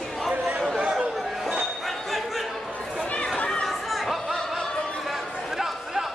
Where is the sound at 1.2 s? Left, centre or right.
Centre.